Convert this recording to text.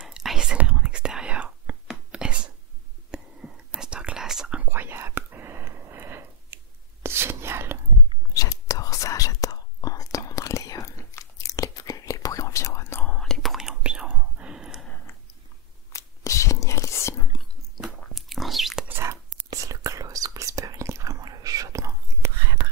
ASMR en extérieur, S. Masterclass incroyable. Génial. J'adore ça, j'adore entendre les bruits environnants, les bruits ambiants. Génialissime. Ensuite, ça, c'est le close whispering, vraiment le chuchotement très très.